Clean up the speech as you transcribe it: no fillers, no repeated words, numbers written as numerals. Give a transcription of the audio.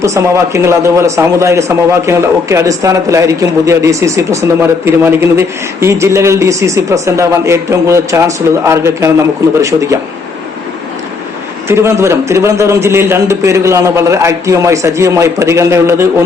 സമവാക്യങ്ങൾ, അതുപോലെ സാമുദായിക സമവാക്യങ്ങളുടെ ഒക്കെ അടിസ്ഥാനത്തിലായിരിക്കും പുതിയ DCC പ്രസിഡന്റുമാരെ തീരുമാനിക്കുന്നത്. ഈ ജില്ലകളിൽ DCC president ആവാൻ ഏറ്റവും കൂടുതൽ ചാൻസ് ഉള്ളത് ആർക്കൊക്കെയാണ് നമുക്കൊന്ന് പരിശോധിക്കാം. തിരുവനന്തപുരം ജില്ലയിൽ രണ്ട് പേരുകളാണ് വളരെ ആക്റ്റീവമായി സജീവമായി പരിഗണനയുള്ളത്.